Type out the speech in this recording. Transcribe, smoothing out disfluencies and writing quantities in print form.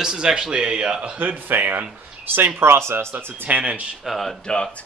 This is actually a hood fan. Same process, that's a 10-inch duct.